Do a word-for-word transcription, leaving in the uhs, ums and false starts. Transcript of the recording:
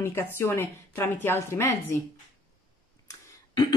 Comunicazione tramite altri mezzi.